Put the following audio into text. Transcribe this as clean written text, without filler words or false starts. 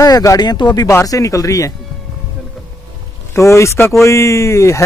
गाड़ियां तो अभी बाहर से निकल रही हैं, तो इसका कोई है?